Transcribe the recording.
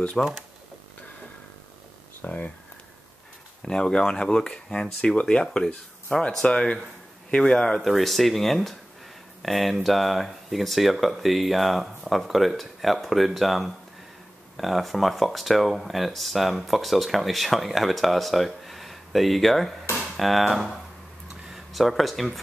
As well. So, and now we'll go and have a look and see what the output is. Alright, so here we are at the receiving end, and you can see I've got it outputted from my Foxtel, and it's Foxtel's currently showing Avatar, so there you go. So I press info.